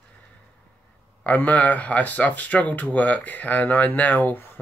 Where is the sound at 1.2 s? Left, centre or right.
Left.